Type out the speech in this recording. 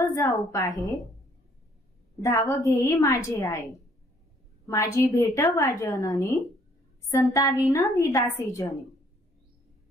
जाऊ पाहे, धाव घेई माझे आई. माझी भेट वा जननी, संताविन विदासी जनी.